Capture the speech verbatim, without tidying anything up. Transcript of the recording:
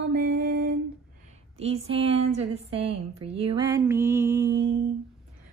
Almond. These hands are the same for you and me.